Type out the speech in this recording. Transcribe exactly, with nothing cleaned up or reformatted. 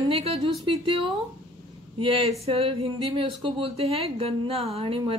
गन्ने का जूस पीते हो? यस सर, हिंदी में उसको बोलते हैं गन्ना आणि.